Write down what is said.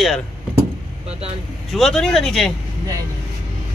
यार? पता नहीं। चूहा तो नहीं था नीचे? नहीं।